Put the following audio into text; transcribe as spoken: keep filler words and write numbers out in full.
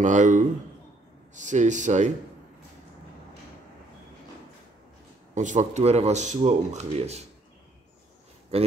Nou sê sy ons faktore was so om gewees. Kan